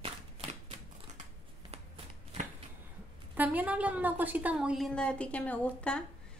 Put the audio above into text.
También hablan una cosita muy linda de ti que me gusta.